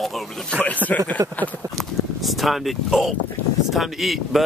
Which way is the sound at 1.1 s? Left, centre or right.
Left.